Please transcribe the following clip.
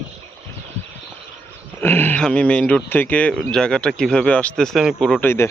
আমি main road থেকে জায়গাটা কিভাবে আসতেছে আমি পুরোটাই।